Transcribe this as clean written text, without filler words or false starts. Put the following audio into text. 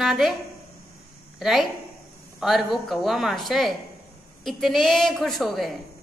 दे, right. और वो कौवा महाशय इतने खुश हो गए।